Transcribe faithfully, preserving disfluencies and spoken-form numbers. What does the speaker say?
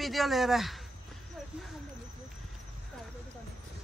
Video ले रहा है।